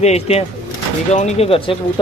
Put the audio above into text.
बेचते हैं, ठीक है, उन्हीं के घर से कबूतर।